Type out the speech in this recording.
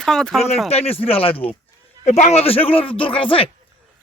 থামো থামো থামো। টাইনে সিরে হালাই দেবো। এই বাংলাদেশে এগুলোর দরকার আছে?